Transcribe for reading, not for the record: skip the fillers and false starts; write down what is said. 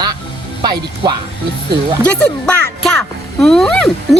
ไปดีกว่า ไม่ซื้ออะ 20 บาทค่ะ